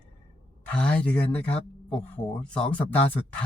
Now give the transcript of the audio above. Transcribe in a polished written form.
ท้ายเดือนนะครับ โอ้โห2 สัปดาห์สุดท้าย